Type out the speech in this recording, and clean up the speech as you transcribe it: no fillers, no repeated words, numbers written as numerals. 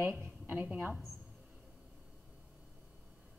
Anything else?